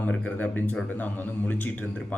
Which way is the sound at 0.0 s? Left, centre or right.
Left.